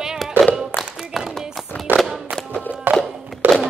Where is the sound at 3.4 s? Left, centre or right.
Right.